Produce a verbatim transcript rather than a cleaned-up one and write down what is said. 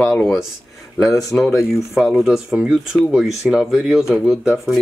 Follow us. Let us know that you followed us from YouTube or you've seen our videos, and we'll definitely